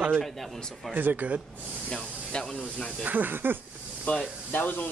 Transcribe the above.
I tried that one so far. Is it good? No, that one was not good. But that was only.